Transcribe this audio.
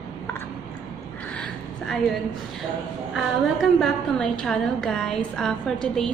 So, ayun. Welcome back to my channel, guys. For today's